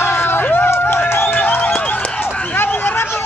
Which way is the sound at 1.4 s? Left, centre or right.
Left.